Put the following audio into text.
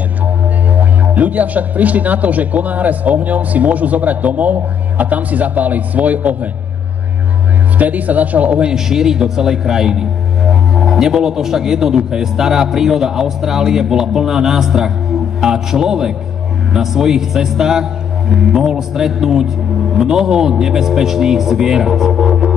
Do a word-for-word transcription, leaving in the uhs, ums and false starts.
Ľudia však prišli na to, že konáre s ohňom si môžu zobrať domov a tam si zapáliť svoj oheň. Vtedy sa začal oheň šíriť do celej krajiny. Nebolo to však jednoduché, stará príroda Austrálie bola plná nástrah a človek na svojich cestách mohol stretnúť mnoho nebezpečných zvierat.